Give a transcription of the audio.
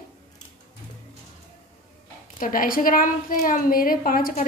तो 250 ग्राम से यहाँ मेरे 5।